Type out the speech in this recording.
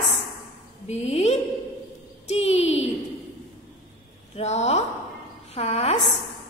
Big teeth. Ra has.